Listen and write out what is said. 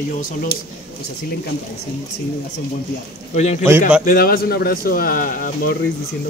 Yo solos, pues así le encanta, sí hace un buen PR. Oye, Angélica, le dabas un abrazo a Morris diciendo